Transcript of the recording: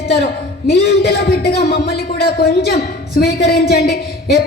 మీ ఇంటిలో బిడ్డగా మమ్మల్ని కూడా కొంచెం స్వీకరించండి.